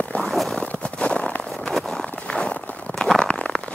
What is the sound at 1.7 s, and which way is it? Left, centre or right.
Clip-clop, centre.